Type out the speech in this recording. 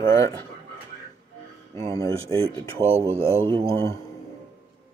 Right. And there's 8 to 12 of the other one.